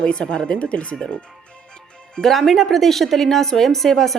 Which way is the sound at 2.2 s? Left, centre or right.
Centre.